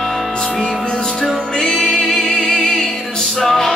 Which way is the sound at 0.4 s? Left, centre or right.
Left.